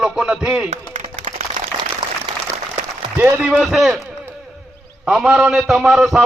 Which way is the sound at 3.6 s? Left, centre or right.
Centre.